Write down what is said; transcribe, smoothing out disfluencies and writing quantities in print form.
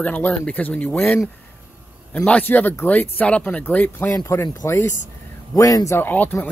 Going to learn, because when you win, unless you have a great setup and a great plan put in place, wins are ultimately